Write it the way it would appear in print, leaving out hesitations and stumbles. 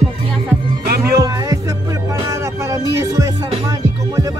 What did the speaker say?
Confianza. Cambio. Ah, eso es preparada para mí, eso es Armani. ¿Cómo le va?